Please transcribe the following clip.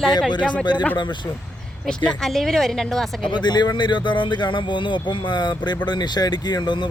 കഴിക്കാൻ പറ്റുമോ? പരിചയപ്പെടാൻ വിഷ്ണു. വിഷ്ണു അല്ല, ഇവര് വരും 2 മാസം കഴിയുമ്പോൾ. അപ്പോൾ ദിലീപണ്ണ 26-ാം തീയതി കാണാൻ പോകുന്നു. ഒപ്പം പ്രിയപ്പെട്ട നിഷ ഇടുക്കി ഉണ്ടോന്ന്.